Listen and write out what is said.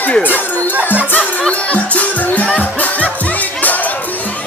You.